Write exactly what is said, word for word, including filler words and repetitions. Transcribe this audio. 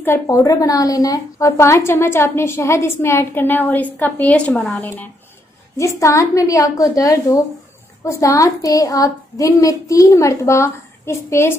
कर पाउडर बना लेना है और पाँच चम्मच आपने शहद इसमें ऐड करना है और इसका पेस्ट बना लेना है। जिस दांत में भी आपको दर्द हो उस दांत पे आप दिन में तीन मरतबा इस पेस्ट।